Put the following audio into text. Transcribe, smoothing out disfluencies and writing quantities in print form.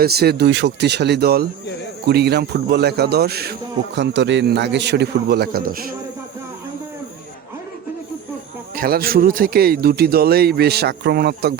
রয়েছে দুই শক্তিশালী দল, কুড়িগ্রাম ফুটবল একাদশ, পক্ষান্তরে নাগেশ্বরী ফুটবল একাদশ। খেলার শুরু থেকেই দুটি দলেই বেশ আক্রমণাত্মক।